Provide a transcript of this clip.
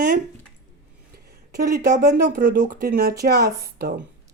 Czyli to będą produkty na ciasto.